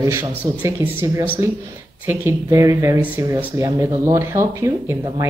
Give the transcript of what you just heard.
So take it seriously. Take it very, very seriously. And may the Lord help you in the mighty